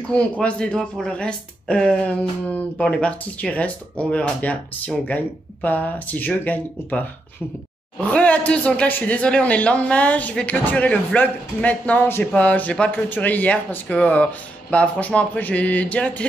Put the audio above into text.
Du coup, on croise les doigts pour le reste. Pour les parties qui restent, on verra bien si on gagne ou pas, si je gagne ou pas. Re à tous, donc là je suis désolée, on est le lendemain, je vais clôturer le vlog maintenant. J'ai pas clôturé hier parce que bah franchement après j'ai direct.